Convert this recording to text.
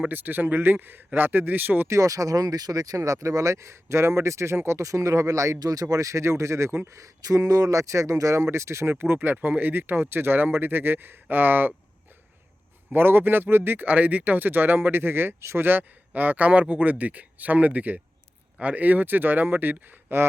Station building. রাতের দৃশ্য অতি অসাধারণ দৃশ্য দেখছেন। রাত্রেবেলায় জয়রামবাটি স্টেশন কত সুন্দরভাবে লাইট জ্বলছে, পরে সেজে উঠেছে, দেখুন সুন্দর লাগছে একদম জয়রামবাটি স্টেশনের পুরো প্ল্যাটফর্ম। এই দিকটা হচ্ছে জয়রামবাটি থেকে বড় গোপীনাথপুরের দিক, আর এই দিকটা হচ্ছে জয়রামবাটি থেকে সোজা কামারপুকুরের দিক, সামনের দিকে। আর এই হচ্ছে জয়রামবাটির।